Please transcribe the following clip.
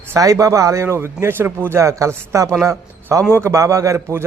సాయిబాబా ఆలయంలో విఘ్నేశ్వర పూజ, కలశస్థాపన, సామూహిక బాబాగారి పూజ.